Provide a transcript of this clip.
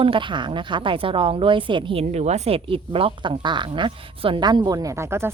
นกระถางนะคะแต่จะรองด้วยเศษหินหรือว่าเศษอิฐบล็อกต่างๆนะส่วนด้านบนเนี่ยแต่ก็จะ